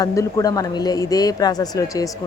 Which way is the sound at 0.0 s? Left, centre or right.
Centre.